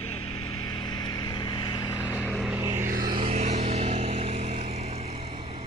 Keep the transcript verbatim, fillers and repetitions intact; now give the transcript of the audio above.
(no speech)